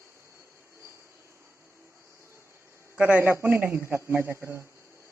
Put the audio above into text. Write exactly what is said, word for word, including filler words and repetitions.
करायला कोणी नाही घरात माझ्याकडं.